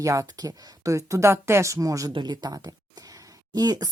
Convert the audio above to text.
Ятки, то туди теж може долітати. І